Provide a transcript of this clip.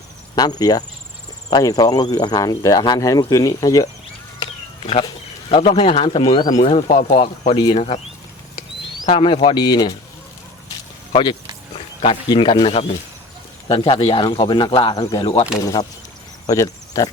น้ำเสีย สาเหตุสองก็คืออาหาร แต่อาหารให้เมื่อคืนนี้ให้เยอะ นะครับ เราต้องให้อาหารเสมอเสมอให้มันพอพอพอดีนะครับ ถ้าไม่พอดีเนี่ย เขาจะ กัดกินกันนะครับนี่ สัญชาตญาณของเขาเป็นนักล่าตั้งแต่ลูกอ๊อดเลยนะครับ เขาจะ